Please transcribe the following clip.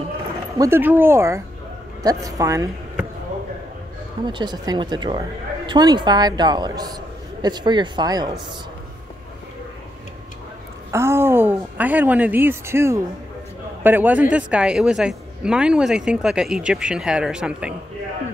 With the drawer. That's fun. How much is a thing with the drawer? $25. It's for your files. Oh, I had one of these too. But it wasn't this guy. It was, mine was, I think, like an Egyptian head or something.